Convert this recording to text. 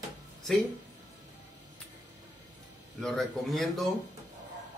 Sí, lo recomiendo.